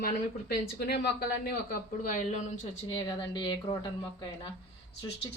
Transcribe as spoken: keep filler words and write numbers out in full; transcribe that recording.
మనం ఇప్పుడు పెంచుకునే మొక్కలన్నీ ఒకప్పుడు వైల్డ్లో నుంచి వచ్చినాయి కదండి. ఏ క్రోటన్ మొక్క అయినా సృష్టి.